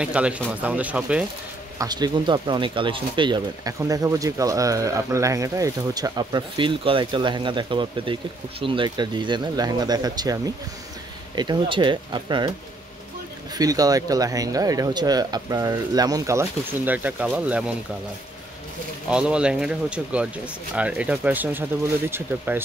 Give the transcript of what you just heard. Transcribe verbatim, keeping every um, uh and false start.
অনেক কালেকশন আছে আমাদের শপে, আসলে কিন্তু আপনার অনেক কালেকশন পেয়ে যাবেন। এখন দেখাবো যে আপনার লেহেঙ্গাটা, এটা হচ্ছে আপনার ফিল করা একটা লেহেঙ্গা দেখাবো আপনাদেরকে। খুব সুন্দর একটা ডিজাইনের লেহেঙ্গা দেখাচ্ছি আমি। এটা হচ্ছে আপনার ফিল কালার একটা লেহেঙ্গা, এটা হচ্ছে আপনার লেমন কালার, খুব সুন্দর একটা colour, lemon colour. All over লেহেঙ্গাটা হচ্ছে গর্জিয়াস। আর এটা প্রাইসটার সাথে বলে দিচ্ছি, এটা প্রাইস।